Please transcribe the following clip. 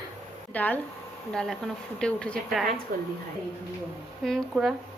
ডাল ডাল এখনো ফুটে উঠেছে প্রায়। করলি হয়। কুড়া।